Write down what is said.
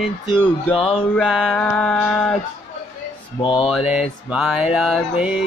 To go rock. Smallest smile I make.